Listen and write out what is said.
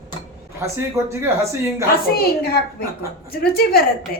ಹಸಿ ಗೊಜ್ಜಿಗೆ ಹಸಿ ಹಿಂಗ್. ಹಸಿ ಹಿಂಗೆ ಹಾಕಬೇಕು, ರುಚಿ ಬರುತ್ತೆ.